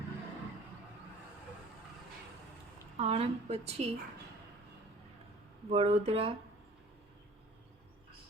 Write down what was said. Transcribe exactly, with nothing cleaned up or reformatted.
આણંદ પછી વડોદરા.